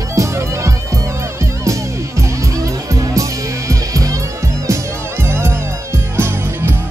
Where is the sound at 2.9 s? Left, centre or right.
Right.